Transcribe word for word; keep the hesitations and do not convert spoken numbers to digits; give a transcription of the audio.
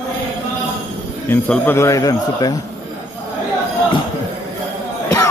ಇನ್ನು ಸ್ವಲ್ಪ ದೂರ ಇದೆ ಅನಿಸುತ್ತೆ.